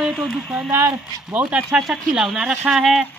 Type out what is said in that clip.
ये तो दुकानदार बहुत अच्छा अच्छा खिलौना रखा है।